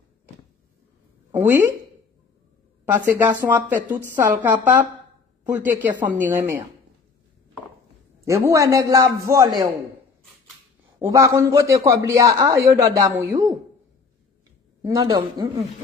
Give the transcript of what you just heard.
Wi, pase gason ap fè tout sa l kapab pou l teke fanm ni renmen an. Depi w wè nèg la ap vòlè w, ou pa konn kote kòb li a, ah, yo dò damou you. Non, non.